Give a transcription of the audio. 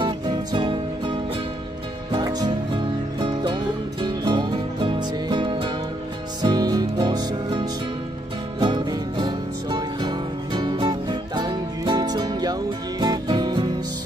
在那處，當天我共寂寞試過相處，那未來在下雨，但雨中有預言。